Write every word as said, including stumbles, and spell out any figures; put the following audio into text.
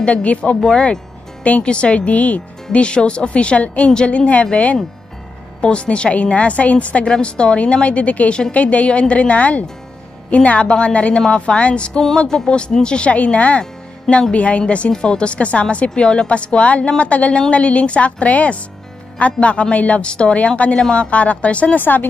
The gift of work. Thank you, Sir D. This show's official angel in heaven. Post ni Shaina sa Instagram story na may dedication kay Deo Endrinal. Inaabangan na rin ng mga fans kung magpo-post din si Shaina ng behind the scene photos kasama si Piolo Pascual na matagal nang nalilink sa aktres. At baka may love story ang kanilang mga karakter sa nasabing